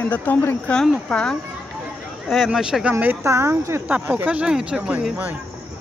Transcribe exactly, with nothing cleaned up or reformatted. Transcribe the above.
Ainda estão brincando no parque. É, nós chegamos meio tarde, tá pouca gente aqui. Mãe, mãe.